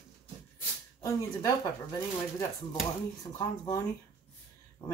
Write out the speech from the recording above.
Onions and bell pepper. But anyways, we got some bologna, some Conn's bologna.